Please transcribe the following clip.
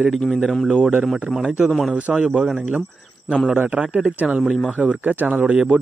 அடிக்கும் இயந்திரம், லோடர் மற்றும் அனைத்து விதமான விவசாய உபகரணங்களும் நம்மளோட Tractor Tech channel மூலியமாக விற்க சேனலுடைய போர்ட்.